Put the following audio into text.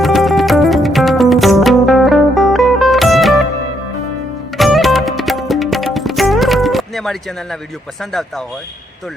આપને અમારી ચેનલના વીડિયો પસંદ આવતા હોય તો.